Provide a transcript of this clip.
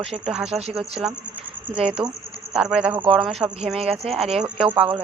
বসে একটু হাসাহাসি করছিলাম যেহেতু। তারপরে দেখো গরমে সব ঘেমে গেছে, আর এও পাগল।